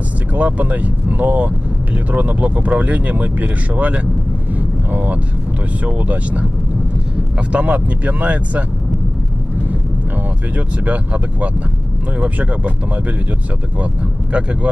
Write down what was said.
12-клапанный, но электронный блок управления мы перешивали. Вот, то есть все удачно. Автомат не пинается, вот, ведет себя адекватно. Ну и вообще как бы автомобиль ведет себя адекватно. Как и